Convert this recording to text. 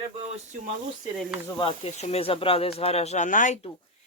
Треба ось цю малу стерилізувати, що ми забрали з гаража Найду.